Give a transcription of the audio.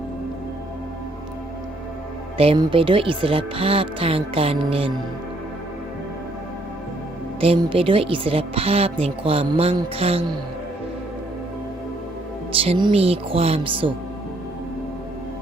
เต็มไปด้วยอิสรภาพทางการเงิน เต็มไปด้วยอิสรภาพแห่งความมั่งคั่ง ฉันมีความสุข